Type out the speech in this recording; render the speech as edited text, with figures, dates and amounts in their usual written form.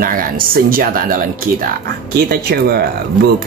Menggunakan senjata andalan kita. Kita coba buka.